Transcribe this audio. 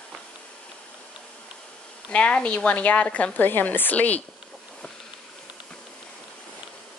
Now I need one of y'all to come put him to sleep.